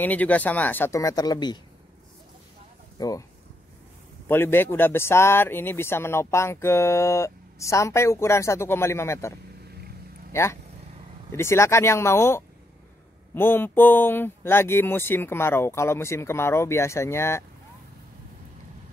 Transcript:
Ini juga sama, 1 meter lebih. Tuh. Polybag udah besar, ini bisa menopang ke sampai ukuran 1,5 meter. Ya. Jadi silakan yang mau, mumpung lagi musim kemarau. Kalau musim kemarau biasanya